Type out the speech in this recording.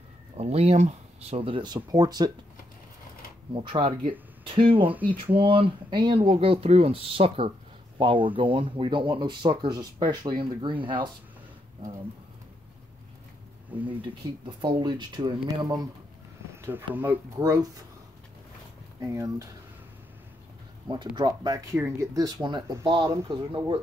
a limb so that it supports it. We'll try to get two on each one, and we'll go through and sucker while we're going. We don't want no suckers, especially in the greenhouse. We need to keep the foliage to a minimum to promote growth. And I'm going to drop back here and get this one at the bottom because there's nowhere.